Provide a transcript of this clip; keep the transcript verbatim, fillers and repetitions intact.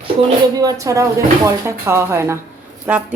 শনি রবিবার ছাড়া ওদের ফলটা খাওয়া হয় না। প্রাপ্তি।